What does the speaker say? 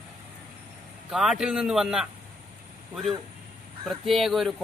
കാട്ടിൽ നിന്ന് വന്ന ഒരു പ്രത്യേക ഒരു.